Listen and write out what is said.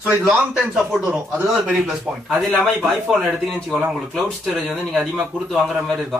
So இது long time support வரும். அதுதான் ஒரு பெரிய ப்ளஸ் பாயிண்ட். அது இல்லாம இப்போ ஐபோன் எடுத்தீங்கன்னு வச்சுக்கோங்களேன், உங்களுக்கு கிளவுட் ஸ்டோரேஜ் வந்து நீங்க அதிகமா கொடுத்து வாங்குற மாதிரி இருக்கும்.